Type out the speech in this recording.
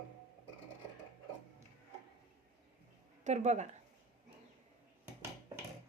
तर बघा.